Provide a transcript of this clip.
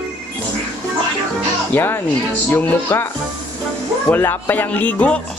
Yan, yung muka. Wala pa yung ligo.